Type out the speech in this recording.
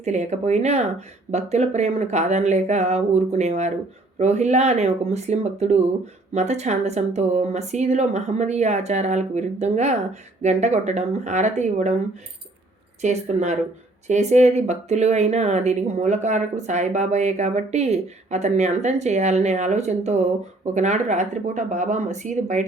లేకపోయినా భక్తుల ప్రేమను కాదనలేక ఊరుకునేవారు. రోహిల్లా అనే ఒక ముస్లిం భక్తుడు మత ఛాందసంతో మసీదులో మహమ్మదీయ ఆచారాలకు విరుద్ధంగా గంట కొట్టడం, హారతి ఇవ్వడం చేస్తున్నారు. చేసేది భక్తులు అయినా దీనికి మూలకారకుడు సాయిబాబాయే కాబట్టి అతన్ని అంతం చేయాలనే ఆలోచనతో ఒకనాడు రాత్రిపూట బాబా మసీదు బయట.